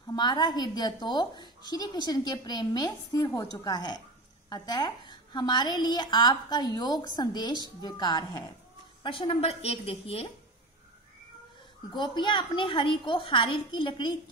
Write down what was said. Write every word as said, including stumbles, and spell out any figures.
हमारा हृदय तो श्री कृष्ण के प्रेम में स्थिर हो चुका है, अतः हमारे लिए आपका योग संदेश बेकार है। प्रश्न नंबर एक देखिए, गोपियां अपने हरि को हारिल की लकड़ी।